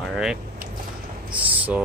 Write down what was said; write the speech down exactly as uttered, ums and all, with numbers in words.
Alright, so.